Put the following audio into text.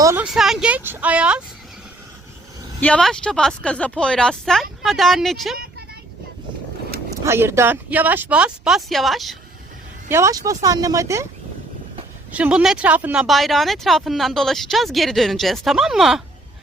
Oğlum sen geç Ayaz. Yavaşça bas gaza Poyraz sen. Hadi anneciğim. Hayır dön. Yavaş bas. Bas yavaş. Yavaş bas annem hadi. Şimdi bunun etrafından, bayrağın etrafından dolaşacağız. Geri döneceğiz, tamam mı?